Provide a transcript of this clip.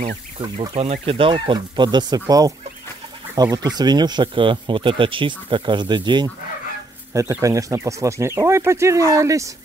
Ну, как бы понакидал, подосыпал. А вот у свинюшек вот эта чистка каждый день, это, конечно, посложнее. Ой, потерялись.